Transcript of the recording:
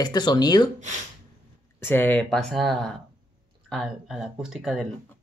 Este sonido se pasa a la acústica del.